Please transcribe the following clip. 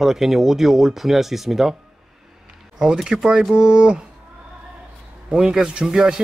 하다 괜히 오디오 all 분해할 수 있습니다. 아우디 Q5 고객님께서 준비하신.